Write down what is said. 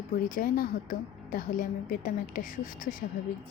পরিচয় না হতো, তাহলে আমি পেতাম একটা সুস্থ স্বাভাবিক।